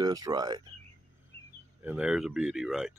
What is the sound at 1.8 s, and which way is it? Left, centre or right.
Speech, centre.